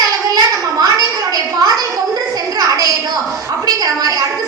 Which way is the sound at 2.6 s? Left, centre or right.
Right.